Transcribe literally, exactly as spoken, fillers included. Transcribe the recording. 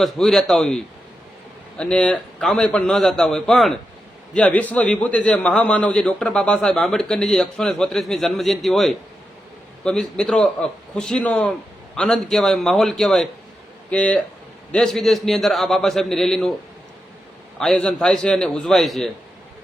સૂઈ રહેતા હોય અને કામે પણ ન જતા હોય, પણ જે આ વિશ્વ વિભૂતિ, જે મહામાનવ, જે ડોક્ટર બાબા સાહેબ આંબેડકરની જે એકસો ને ચોત્રીસમી જન્મજયંતિ હોય તો મિ- મિત્રો, અ, ખુશીનો આનંદ કહેવાય, માહોલ કહેવાય કે દેશ વિદેશની અંદર આ બાબા સાહેબની રેલીનું આયોજન થાય છે અને ઉજવાય છે.